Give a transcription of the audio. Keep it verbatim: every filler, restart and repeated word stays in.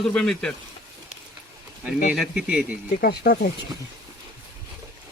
रुपये मिळतात. आणि मेहनत किती आहे त्याची? ते कष्टात आहे.